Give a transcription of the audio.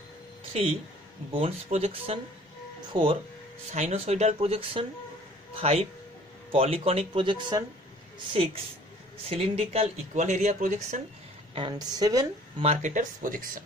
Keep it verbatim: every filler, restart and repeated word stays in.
Three Bonne's projection, four sinusoidal projection, five polyconic projection, six cylindrical equal area projection and seven Mercator's projection.